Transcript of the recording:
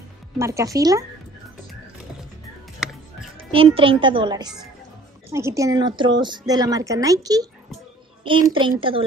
Marca Fila en $30. Aquí tienen otros de la marca Nike en $30.